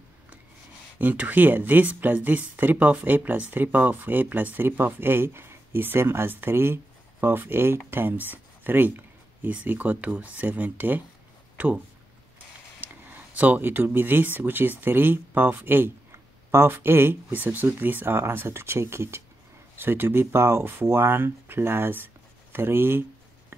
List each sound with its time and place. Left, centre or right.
0.9 s speech: right
11.5 s a sound: right
13.4 s speech: right